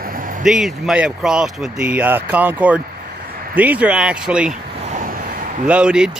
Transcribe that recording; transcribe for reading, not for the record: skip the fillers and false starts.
These may have crossed with the Concord. These are actually loaded.